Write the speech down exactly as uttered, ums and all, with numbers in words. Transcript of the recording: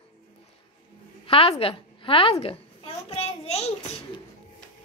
Rasga, rasga. É um presente.